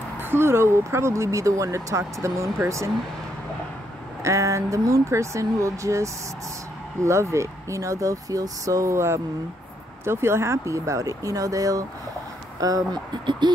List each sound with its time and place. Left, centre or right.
0.2 s speech: right
4.2 s speech: right
13.2 s speech: right